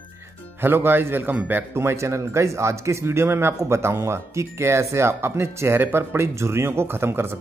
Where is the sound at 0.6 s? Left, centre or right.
Right.